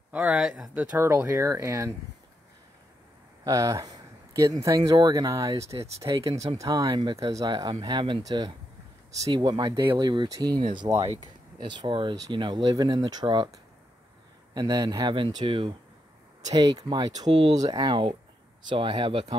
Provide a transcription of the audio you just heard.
All right, the turtle here, and getting things organized. It's taken some time because I'm having to see what my daily routine is like as far as, you know, living in the truck and then having to take my tools out so I have a